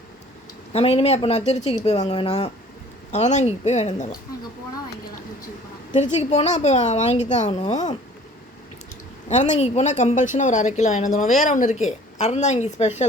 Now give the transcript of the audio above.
நம்ம இனிமேல் அப்போ நான் திருச்சிக்கு போய் வாங்க வேணாம், அறந்தாங்கிக்கு போய் வாங்கிட்டு வந்துடலாம். அங்கே போனால் வாங்கிக்கலாம், திருச்சிக்கு போனால். திருச்சிக்கு போனால் அப்போ வாங்கி தான் ஆகணும். அறந்தாங்கிக்கு போனால் கம்பல்ஷனாக ஒரு அரை கிலோ வாங்கிட்டு வந்துடணும். வேறு ஒன்று இருக்கே, அறந்தாங்கி ஸ்பெஷல்.